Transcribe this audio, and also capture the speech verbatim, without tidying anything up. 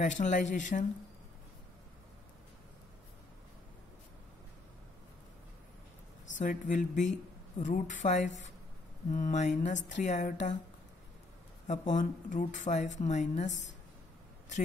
Rationalization. So it will be root five minus three iota upon root five minus.